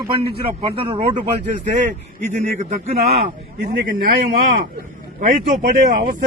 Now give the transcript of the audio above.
పండించిన పంటను రోడ్డు పాలు చేస్తే ఇది నీకు దక్కునా? ఇది నీకు న్యాయమా? రైతు పడే అవస్థ.